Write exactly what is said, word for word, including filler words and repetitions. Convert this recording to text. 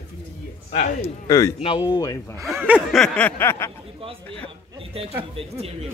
Fifty years. Ah. Hey. Na wo wɔ nfa. Because they are they tend to be vegetarian.